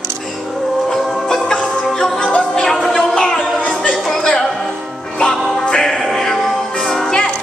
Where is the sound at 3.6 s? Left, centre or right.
Left.